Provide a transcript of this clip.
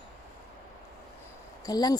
กำลัง